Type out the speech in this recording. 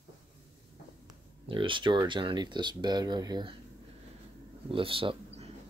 There is storage underneath this bed right here. Lifts up.